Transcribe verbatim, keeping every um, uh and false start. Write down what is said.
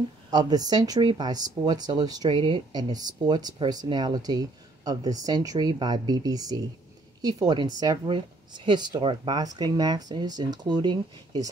Of the Century by Sports Illustrated and the Sports Personality of the Century by B B C. He fought in several historic boxing matches, including his